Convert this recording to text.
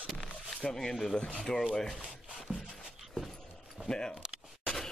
Coming into the doorway now.